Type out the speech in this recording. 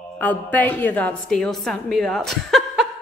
I'll bet you that's Dale sent me that.